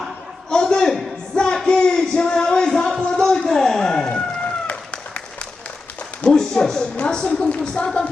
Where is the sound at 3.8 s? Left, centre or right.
Centre.